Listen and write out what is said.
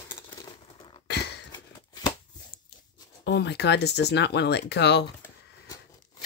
Oh my God, this does not want to let go.